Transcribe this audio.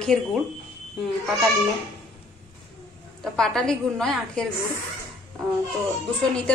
আখের গুড়, পাটালি নয়, তো পাটালি গুড় নয়, আখের গুড়। তো 200 নিতে।